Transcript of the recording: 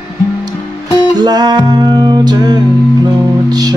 แล้วเธอโกรธ